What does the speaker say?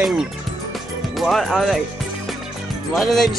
What are they? What are they?